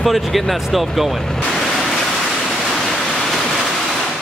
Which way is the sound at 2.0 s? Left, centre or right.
Centre.